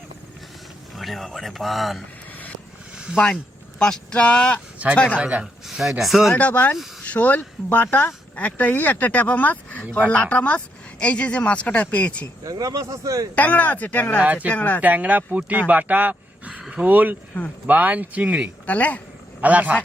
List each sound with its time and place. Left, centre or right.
0.9 s speech: centre
2.9 s a sound: centre
3.8 s speech: centre
5.1 s speech: centre
6.3 s speech: centre
12.5 s speech: right
13.3 s speech: centre
14.8 s speech: centre
18.6 s speech: centre
19.4 s a man's voice: centre